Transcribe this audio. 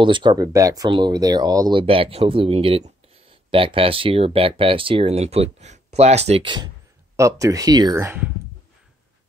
Pull this carpet back from over there all the way back. Hopefully we can get it back past here, and then put plastic up through here.